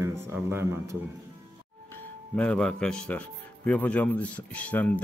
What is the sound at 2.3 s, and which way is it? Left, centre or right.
Speech, centre.